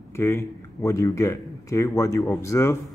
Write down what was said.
Okay, what do you get? Okay, what do you observe?